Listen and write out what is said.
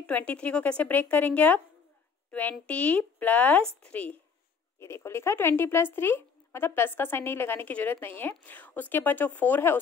23 को कैसे ब्रेक करेंगे आप? 20 + 3, ये देखो लिखा है 20 + 3, मतलब प्लस का साइन नहीं लगाने की जरूरत नहीं है। उसके बाद जो 4 है।